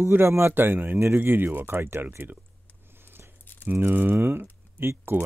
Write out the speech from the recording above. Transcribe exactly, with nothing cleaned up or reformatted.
グラムあたりのエネルギー量は書いてあるけど。ぬー、いっこが。